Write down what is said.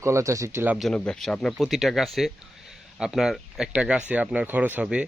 কলা চাষ একটি লাভজনক ব্যবসা। আপনার প্রতিটা গাছে, আপনার একটা গাছে আপনার খরচ হবে।